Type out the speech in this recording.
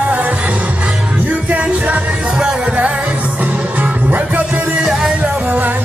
You can shop this paradise. Welcome to the Isle of Man.